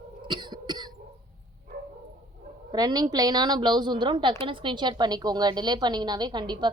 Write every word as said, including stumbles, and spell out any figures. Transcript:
Running பிளைனான blouse வந்துடும். டக்குன்னு screenshot பண்ணிக்கோங்க. டிலே பண்ணிங்கனாவே கண்டிப்பாக.